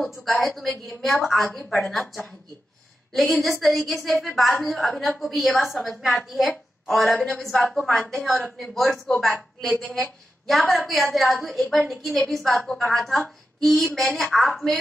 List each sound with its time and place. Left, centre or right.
0.0 s a woman's voice: centre